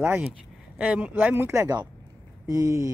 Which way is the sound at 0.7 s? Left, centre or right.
Centre.